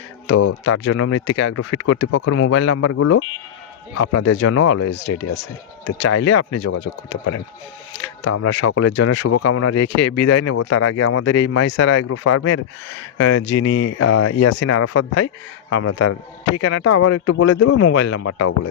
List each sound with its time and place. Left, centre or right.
0.6 s speech: left
2.4 s speech: left
4.9 s speech: left
8.2 s speech: left
11.3 s speech: left
12.0 s speech: left
13.4 s speech: left
18.1 s speech: left